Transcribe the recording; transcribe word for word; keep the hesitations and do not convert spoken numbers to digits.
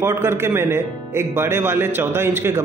Pot करके मैंने एक बड़े वाले चौदह इंच के।